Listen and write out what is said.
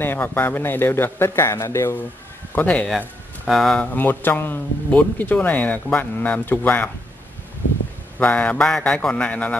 Này hoặc vào bên này đều được, tất cả là đều có thể một trong bốn cái chỗ này là các bạn làm trục vào, và ba cái còn lại là làm.